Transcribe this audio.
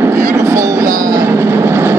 Beautiful.